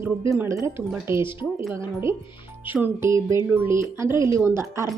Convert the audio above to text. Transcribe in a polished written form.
ರುಬ್ಬಿ ಮಾಡಿದ್ರೆ ತುಂಬ ಟೇಸ್ಟು. ಇವಾಗ ನೋಡಿ, ಶುಂಠಿ ಬೆಳ್ಳುಳ್ಳಿ ಅಂದರೆ ಇಲ್ಲಿ ಒಂದು ಅರ್ಧ.